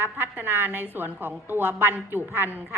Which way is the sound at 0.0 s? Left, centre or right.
Right.